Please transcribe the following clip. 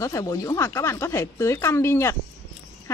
Có thể bổ dưỡng hoặc các bạn có thể tưới căm bi Nhật.